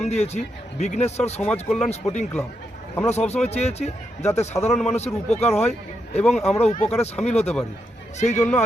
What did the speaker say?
দিয়েছি বিঘ্নেশ্বর সমাজ কল্যাণ sporting club. আমরা সবসময় চেয়েছি যাতে সাধারণ মানুষের উপকার হয় এবং আমরা উপকারে সামিল হতে পারি। সেই জন্য।